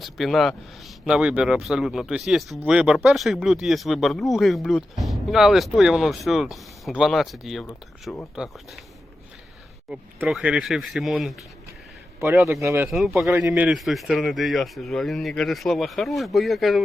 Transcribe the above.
Принципі, на вибір абсолютно. Тобто є вибір перших блюд, є вибір других блюд, але стоїть воно все 12 євро. Так що отак от. Трохи рішив Сімон тут порядок навести. Ну, по крайней мере, з тої сторони, де я сижу. А він мені каже: "Слава, хорош, бо я, каже,